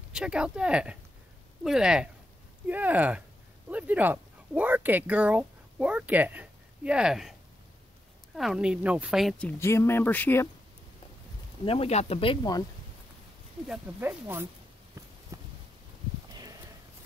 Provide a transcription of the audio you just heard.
Check out that. Look at that. Yeah. Lift it up. Work it, girl. Work it. Yeah. I don't need no fancy gym membership. And then we got the big one. We got the big one.